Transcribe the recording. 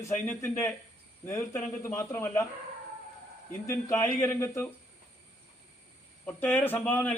സൈന്യത്തിന്റെ നേതൃത്വ രംഗത്ത് മാത്രമല്ല, ഇന്ത്യൻ കായിക രംഗത്ത് ഒട്ടേറെ സംഭാവന.